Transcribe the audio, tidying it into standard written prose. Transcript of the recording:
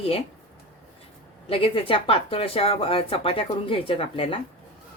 आहे. लगेच त्याच्या पातळ अशा चपात्या करून घ्यायच्यात आपल्याला.